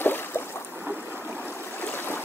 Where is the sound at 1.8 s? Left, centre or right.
Left.